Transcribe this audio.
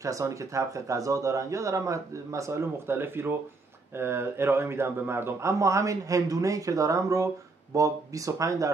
کسانی که طبخ غذا دارن یا دارن مسائل مختلفی رو ارائه می‌دن به مردم. اما همین هندونه ای که دارم رو با 25%